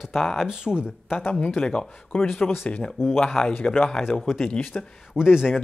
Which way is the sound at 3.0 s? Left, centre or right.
Left.